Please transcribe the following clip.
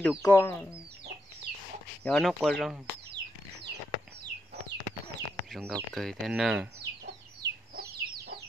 Tus koj, yog hnub qua zoo, zoo nkauj kawg thiab na.